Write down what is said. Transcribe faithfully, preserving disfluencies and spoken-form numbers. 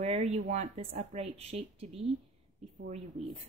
Where you want this upright shape to be before you weave.